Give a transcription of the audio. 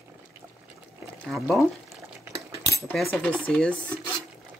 Tá bom? Eu peço a vocês.